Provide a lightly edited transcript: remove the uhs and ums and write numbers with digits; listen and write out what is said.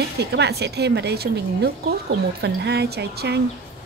Thì các bạn sẽ thêm vào đây cho mình nước cốt của 1/2 trái chanh.